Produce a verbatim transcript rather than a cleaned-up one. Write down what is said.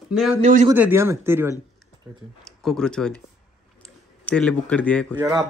ने नेऊ जी को दे दिया मैं तेरी वाली कॉकरोच वाली, तेरे लिए बुक कर दिया है। यार। आप।